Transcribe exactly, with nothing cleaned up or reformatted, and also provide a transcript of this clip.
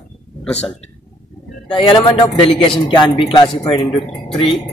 result. The element of delegation can be classified into three.